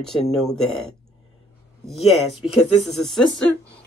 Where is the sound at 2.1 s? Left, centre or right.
Centre.